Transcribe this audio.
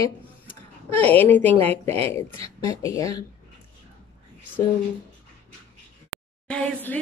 Or anything like that. But yeah, so guys,